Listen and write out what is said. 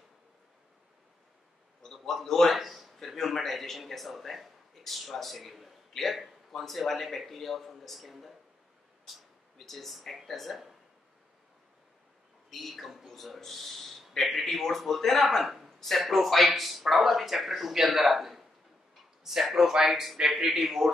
वो तो बहुत लो है, फिर भी उनमें डाइजेशन कैसा होता है? Extra cellular. Clear? कौन से वाले बैक्टीरिया और फंगस के अंदर? Which is act as a decomposers. Detritivores बोलते हैं ना अपन, सेप्रोफाइट्स पढ़ा होगा अभी चैप्टर 2 के अंदर आपने, सेप्रोफाइट्स, डेट्रिटिवोर्स।